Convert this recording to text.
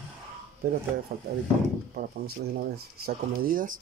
Pero todavía falta ahorita para ponérsela de una vez. Saco medidas.